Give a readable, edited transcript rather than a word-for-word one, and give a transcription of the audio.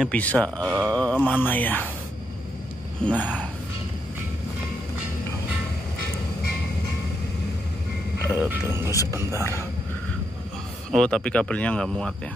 Bisa mana ya? Nah, tunggu sebentar. Oh, tapi kabelnya nggak muat ya.